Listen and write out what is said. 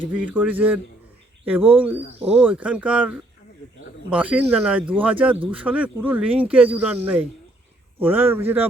Certificate করেছেন এবং ও এখানকার বাসিন্দা নয়। 2002 সালের কোনো লিঙ্কেজ ওনার নেই। ওনার যেটা।